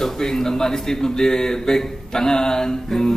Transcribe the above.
Shopping, nama isteri membeli beg tangan.